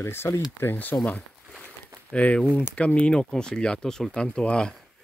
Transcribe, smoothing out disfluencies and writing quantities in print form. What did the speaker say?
Le salite, insomma, è un cammino consigliato soltanto a